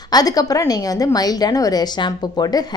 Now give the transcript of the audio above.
அதுக்கப்புறம் நீங்கள் வந்து மைல்டான ஒரு ஷாம்பு போட்டு.